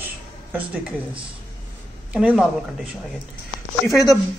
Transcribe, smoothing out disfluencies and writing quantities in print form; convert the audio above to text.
It decreases in a normal condition again. So if the